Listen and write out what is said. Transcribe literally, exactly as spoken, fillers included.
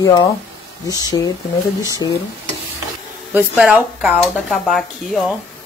E ó, de cheiro, pimenta de cheiro. Vou esperar o caldo acabar aqui, ó.